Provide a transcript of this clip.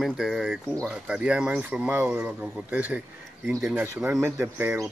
De Cuba, estaría más informado de lo que acontece internacionalmente, pero